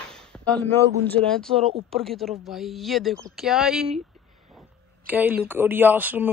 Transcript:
मैं और गुंजर हैं तो थोड़ा ऊपर की तरफ भाई, ये देखो क्या ही लुक। और ये आश्रम।